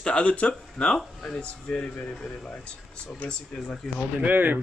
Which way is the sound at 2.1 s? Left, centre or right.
Centre.